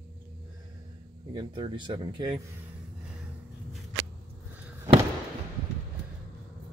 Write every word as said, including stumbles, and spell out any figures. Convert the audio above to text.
Again, thirty-seven K.